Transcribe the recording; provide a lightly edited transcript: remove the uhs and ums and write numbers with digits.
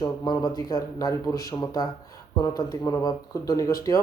মানবাধিকার, নারী পুরুষ সমতা, গণতান্ত্রিক মনোভাব, ক্ষুদ্র নিগোষ্ঠী।